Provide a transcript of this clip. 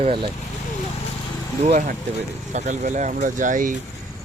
বেলায় দুবার হাঁটতে বেরোই। সকালবেলায় আমরা যাই।